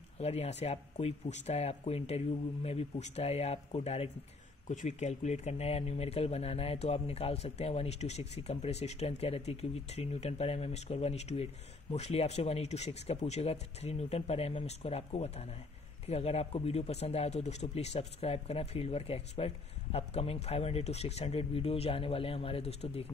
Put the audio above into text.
अगर यहाँ से आप कोई पूछता है, आपको इंटरव्यू में भी पूछता है या आपको डायरेक्ट कुछ भी कैलकुलेट करना है या न्यूमेरिकल बनाना है तो आप निकाल सकते हैं 1:6 की कंप्रेसिव स्ट्रेंथ क्या रहती है, क्योंकि 3 न्यूटन पर mm square 1:8। Mostly आपसे 1:6 का पूछेगा तो 3 न्यूटन पर mm स्क्वायर आपको बताना है। ठीक है, अगर आपको वीडियो पसंद आया तो दोस्तों प्लीज़ सब्सक्राइब करना। Field work expert upcoming 500 to 600 videos आने वाले हैं हमारे दोस्तों देखने।